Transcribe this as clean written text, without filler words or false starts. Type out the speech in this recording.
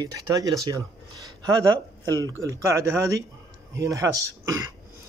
تحتاج إلى صيانة. هذا القاعدة هذه هي نحاس.